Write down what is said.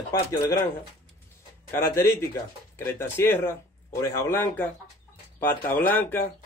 Patio de granja. Características: cresta sierra, oreja blanca, pata blanca.